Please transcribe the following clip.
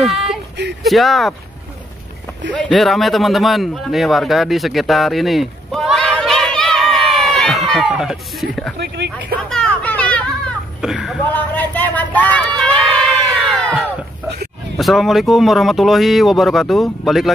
Siap. Ini ramai teman-teman. Nih warga di sekitar ini. Siap. Bolang receh mantap. Assalamualaikum warahmatullahi wabarakatuh. Balik lagi.